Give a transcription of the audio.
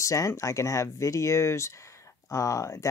I can have videos that